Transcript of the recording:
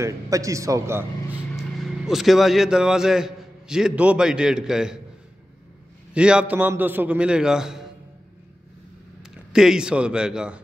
2500 का। उसके बाद ये दरवाज़ा है, ये 2 बाई 1.5 का है, ये आप तमाम दोस्तों को मिलेगा 2300 रुपये का।